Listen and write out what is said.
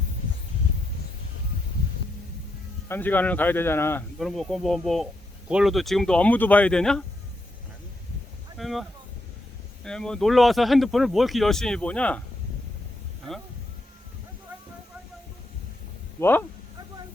한 시간을 가야 되잖아. 너는 뭐 그걸로도 지금도 업무도 봐야 되냐? 뭐 놀러 와서 핸드폰을 뭐 이렇게 열심히 보냐? 어? 뭐?